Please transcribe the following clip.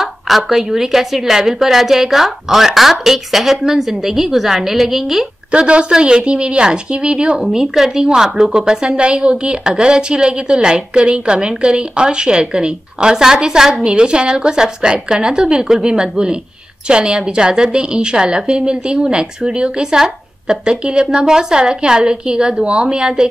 आपका uric acid level पर आ जाएगा और आप एक सेहतमंद जिंदगी गुजारने लगेंगे। तो दोस्तों ये थी मेरी आज की वीडियो। उम्मीद करती हूँ आप लोगों को पसंद आई होगी। अगर अच्छी लगी तो लाइक करें, कमेंट करें और शेयर करें और साथ ही साथ मेरे चैनल को सब्सक्राइब करना तो बिल्कुल भी मत भूलें। चलें अब इजाजत दें, इंशाल्लाह फिर मिलती हूँ नेक्स्ट वीडियो के साथ। तब तक के लिए अपना बहुत सारा ख्याल रखिएगा, दुआओं में याद रखिएगा।